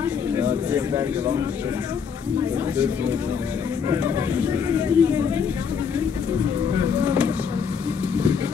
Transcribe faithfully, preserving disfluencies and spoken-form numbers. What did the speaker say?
Ja, zehn Berge lang.